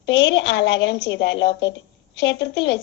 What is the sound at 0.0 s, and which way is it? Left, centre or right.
A child's voice, left.